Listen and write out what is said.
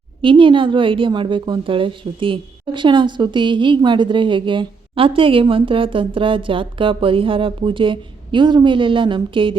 ಇನ್ನೇನಾದರೂ ಐಡಿಯಾ ಮಾಡಬೇಕು ಅಂತಾಳೆ ಶ್ರುತಿ. ತಕ್ಷಣ ಶ್ರುತಿ, ಹೀಗೆ ಮಾಡಿದರೆ ಹೇಗೆ? ಅತ್ತೆಗೆ ಮಂತ್ರ ತಂತ್ರ ಜಾತಕ ಪರಿಹಾರ ಪೂಜೆ ಇವ್ರ ಮೇಲೆಲ್ಲ ನಂಬಿಕೆ ಇದೆ.